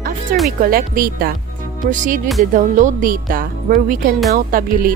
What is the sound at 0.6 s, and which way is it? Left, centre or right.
Speech, right.